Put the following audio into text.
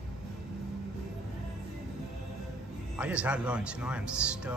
I just had lunch and I am starving.